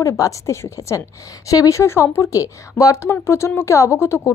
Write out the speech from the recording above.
করে বাঁচতে শিখেছেন, সে বিষয় সম্পর্কে বর্তমান প্রজন্মকে অবগত।